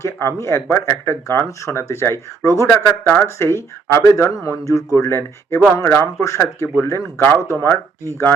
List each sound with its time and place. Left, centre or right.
0.0 s speech: left